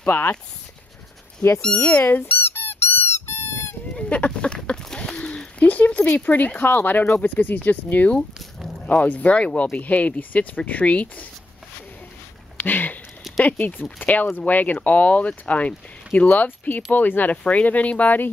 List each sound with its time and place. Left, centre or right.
0.0 s speech: left
1.6 s speech: left
2.0 s squeak: left
4.1 s a sound: left
5.6 s speech: left
12.5 s a sound: left
13.4 s speech: left